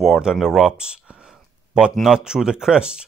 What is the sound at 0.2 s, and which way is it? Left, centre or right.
Speech, centre.